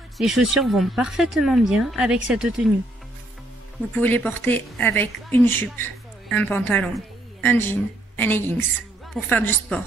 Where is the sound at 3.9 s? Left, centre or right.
Centre.